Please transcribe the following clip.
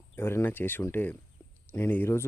ఎవరైనా చేసి ఉంటే నేను ఈరోజు.